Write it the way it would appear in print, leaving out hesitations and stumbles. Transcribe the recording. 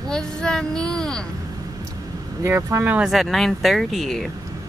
What does that mean? Your appointment was at 9:30.